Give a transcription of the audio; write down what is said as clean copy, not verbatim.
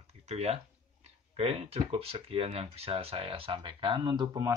Itu ya. Oke, cukup sekian yang bisa saya sampaikan untuk pemasaran.